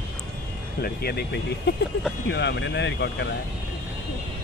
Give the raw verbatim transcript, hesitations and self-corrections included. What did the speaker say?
लड़कियां देख रही थी, हमने ना रिकॉर्ड कर रहा है।